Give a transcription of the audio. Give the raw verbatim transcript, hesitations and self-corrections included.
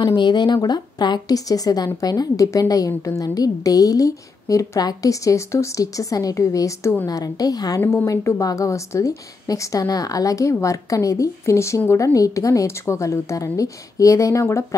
మనం ఏదైనా కూడా ప్రాక్టీస్ చేసే దానిపైన డిపెండ్ అయి ఉంటుందండి. డైలీ మీరు ప్రాక్టీస్ చేస్తూ స్టిచ్చెస్ అనేటివి వేస్తూ ఉన్నారంటే హ్యాండ్ మూమెంటు బాగా వస్తుంది. నెక్స్ట్ అన అలాగే వర్క్ అనేది ఫినిషింగ్ కూడా నీట్గా నేర్చుకోగలుగుతారండి. ఏదైనా కూడా.